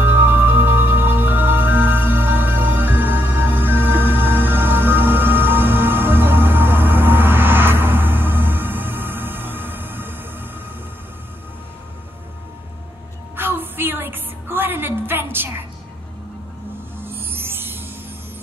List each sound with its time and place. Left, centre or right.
0.0 s music: right
13.4 s music: right
17.0 s music: right